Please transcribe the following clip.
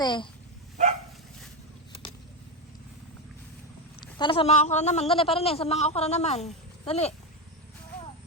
Eh. Tara sa mga okra naman. Dali, pa rin eh. Sa mga okra naman. Dali.